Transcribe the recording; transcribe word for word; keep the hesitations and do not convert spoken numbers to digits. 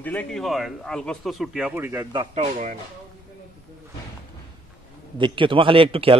দিলে কি হয়, আলগস্ত ছুটিয়া পড়ে যায়, দাঁতটাও রয় না। দেখিও তোমার খালি একটু খেয়াল।